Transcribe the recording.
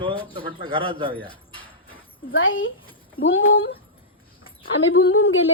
तर म्हटलं घरात जाऊया. जाई भुम भुम, आम्ही भुम भुम गेले.